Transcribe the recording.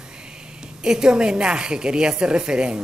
Este homenaje quería hacer referencia.